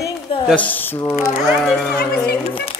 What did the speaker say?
The